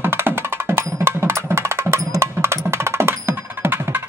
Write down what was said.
(no speech)